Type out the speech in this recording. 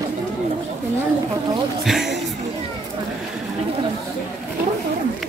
Foto.